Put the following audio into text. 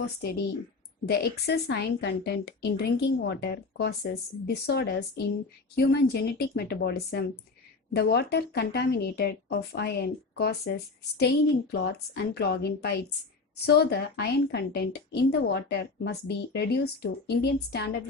Study. The excess iron content in drinking water causes disorders in human genetic metabolism. The water contaminated of iron causes stain in cloths and clog in pipes. So the iron content in the water must be reduced to Indian standard.